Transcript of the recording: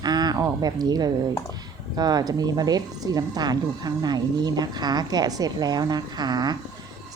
ออกแบบนี้เลย ก็จะมีเมล็ดสีน้ำตาลอยู่ข้างในนี้นะคะ แกะเสร็จแล้วนะคะ